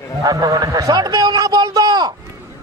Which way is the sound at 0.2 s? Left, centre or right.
Right.